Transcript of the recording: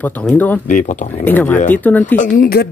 Potongin tuh Om. Dipotongin. Enggak mati tuh nanti. Enggak.